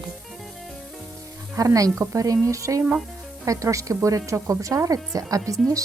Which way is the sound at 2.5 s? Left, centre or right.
Right.